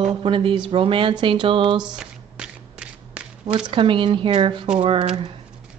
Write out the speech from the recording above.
One of these romance angels. What's coming in here for